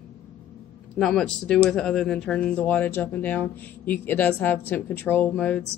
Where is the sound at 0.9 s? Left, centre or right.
Centre.